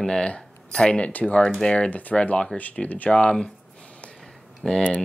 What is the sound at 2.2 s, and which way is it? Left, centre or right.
Speech, left.